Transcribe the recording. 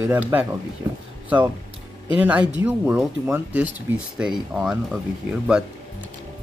That back over here. So in an ideal world, you want this to be stay on over here, but